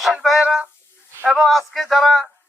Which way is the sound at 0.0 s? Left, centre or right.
Centre.